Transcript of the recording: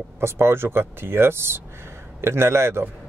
Paspaudžiau, kad yes ir neleido.